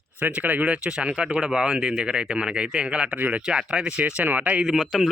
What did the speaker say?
Friends, ఇక్కడ చూడొచ్చు, సన్కట్ కూడా బాగుంది దీని దగ్గర అయితే మనకైతే. ఇంకా అట్టర్ చూడొచ్చు, అట్టర్ అయితే చేస్తాను అనమాట. ఇది మొత్తం.